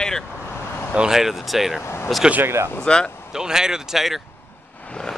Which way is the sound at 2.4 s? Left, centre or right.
Right.